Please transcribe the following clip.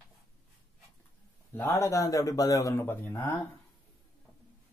லாடகாந்தத்தை எப்படி பாதுகாக்கணும்னு பார்த்தீங்கன்னா,